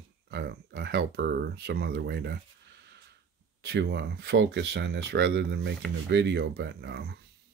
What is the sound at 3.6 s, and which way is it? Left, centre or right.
Speech, right.